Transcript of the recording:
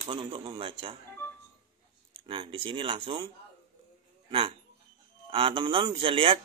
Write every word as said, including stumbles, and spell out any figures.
Untuk membaca. Nah, di sini langsung. Nah, teman-teman bisa lihat.